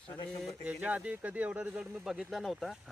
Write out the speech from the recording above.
आणि याच्या आधी कधी एवढा रिझल्ट मी बघितला नव्हता.